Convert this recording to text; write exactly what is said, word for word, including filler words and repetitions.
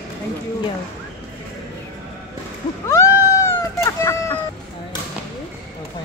Thank you. Yeah.